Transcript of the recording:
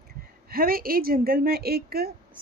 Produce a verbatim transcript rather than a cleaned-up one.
હવે એ જંગલમાં એક.